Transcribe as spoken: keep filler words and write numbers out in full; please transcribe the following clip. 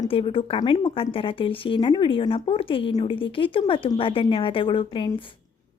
ಅಂತೇಳ್ಬಿಟ್ಟು ಕಾಮೆಂಟ್ ಮುಖಾಂತರ ತಿಳಿಸಿ. ನನ್ನ ವಿಡಿಯೋನ ಪೂರ್ತಿಯಾಗಿ ನೋಡಿದ್ದಕ್ಕೆ ತುಂಬ ತುಂಬ ಧನ್ಯವಾದಗಳು ಫ್ರೆಂಡ್ಸ್.